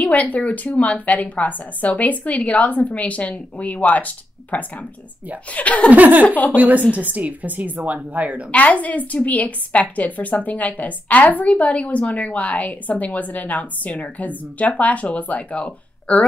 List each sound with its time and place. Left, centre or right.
0.0 s a woman's voice: left
5.9 s a woman's voice: right
8.5 s a woman's voice: left